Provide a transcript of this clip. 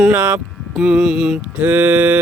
นับถื